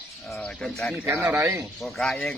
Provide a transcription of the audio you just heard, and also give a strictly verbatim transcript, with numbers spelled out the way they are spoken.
เออจังซั่น มีแผนอะไร พวกข้าเอง.